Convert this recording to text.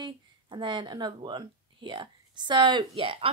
And then another one here. So yeah,